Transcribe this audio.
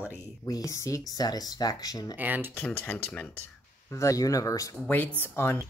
We seek satisfaction and contentment. The universe waits on